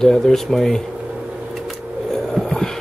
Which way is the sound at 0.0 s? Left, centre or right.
Centre.